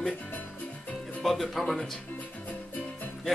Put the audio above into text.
Me. It must be permanent.